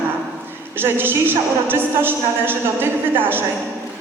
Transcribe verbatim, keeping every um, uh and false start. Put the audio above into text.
Że dzisiejsza uroczystość należy do tych wydarzeń,